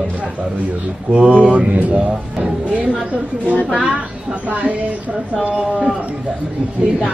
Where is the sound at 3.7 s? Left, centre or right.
Right.